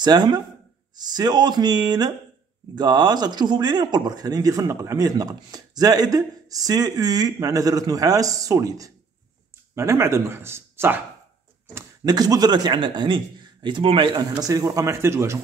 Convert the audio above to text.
سهم CO2 غاز، راك تشوفوا بلي نقول برك راني ندير في النقل، عملية النقل، زائد Cu معناه ذره نحاس solide، معناه معدن نحاس، صح. نكتبوا الذرات اللي عندنا الآن، يتبعوا معي الآن هنا صير ورقة ما نحتاجوهاش.